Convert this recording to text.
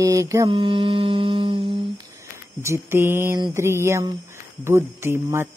జితేంద్రియం బుద్ధిమతాం.